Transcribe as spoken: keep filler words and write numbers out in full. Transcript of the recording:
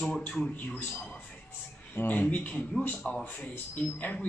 To use our faith. And we can use our faith in every